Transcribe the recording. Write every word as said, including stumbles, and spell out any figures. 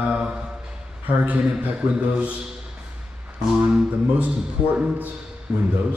Uh, hurricane impact windows on the most important windows.